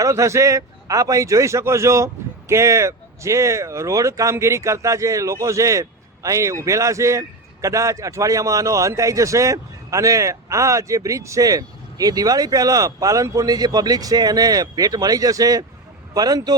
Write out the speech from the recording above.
સારો થશે. આપ અહીં જોઈ શકો છો કે જે રોડ કામગીરી કરતા જે લોકો છે અહીં ઊભેલા છે. કદાચ અઠવાડિયામાં આનો અંત આવી જશે અને આ જે બ્રિજ છે એ દિવાળી પહેલાં પાલનપુરની જે પબ્લિક છે એને ભેટ મળી જશે. પરંતુ